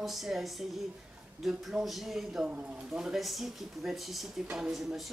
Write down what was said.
Commencé à essayer de plonger dans le récit qui pouvait être suscité par les émotions.